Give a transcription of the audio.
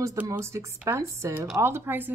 Was the most expensive. All the prices.